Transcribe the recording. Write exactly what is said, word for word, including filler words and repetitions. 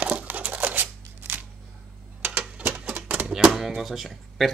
Vediamo cosa c'è. Per